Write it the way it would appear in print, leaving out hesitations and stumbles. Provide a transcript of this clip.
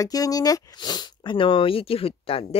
急にね、雪降ったんで、